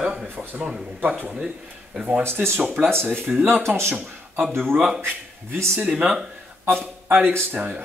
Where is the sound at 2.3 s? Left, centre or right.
Right.